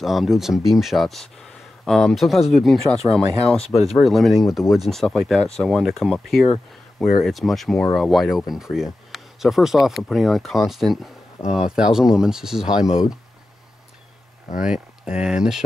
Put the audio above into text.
I'm doing some beam shots. Sometimes I do beam shots around my house, but it's very limiting with the woods and stuff like that. So I wanted to come up here where it's much more wide open for you. So first off, I'm putting on constant 1,000 lumens. This is high mode. All right, and this